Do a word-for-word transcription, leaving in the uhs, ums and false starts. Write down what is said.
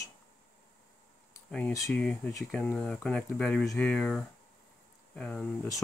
And you see that you can uh, connect the batteries here and the